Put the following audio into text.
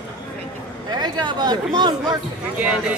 There you go, bud. Come on, work. You're getting it.